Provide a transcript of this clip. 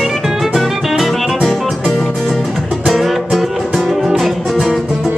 (no speech)